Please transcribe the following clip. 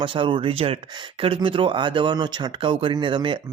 સારું રિઝલ્ટ. ખેડૂત મિત્રો, આ દવાનો છંટકાવ કરીને તમે.